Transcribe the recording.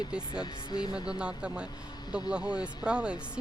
Своїми донатами до благої справи. Всім.